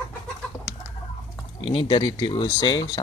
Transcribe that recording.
Ini dari DOC.